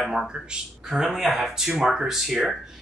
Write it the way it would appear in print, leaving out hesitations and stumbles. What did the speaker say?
Markers. Currently, I have two markers here.